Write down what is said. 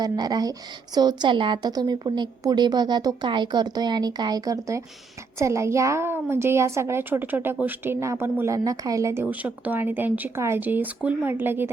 करणार आहे. सो चला, आता तुम्ही पुढे पुढे बघा तो काय करतोय आणि काय करतोय. चला, या म्हणजे या सगळ्या छोट्या छोट्या गोष्टींना आपण मुलांना खायला देऊ शकतो आणि त्यांची काळजी, स्कूल म्हटलं की.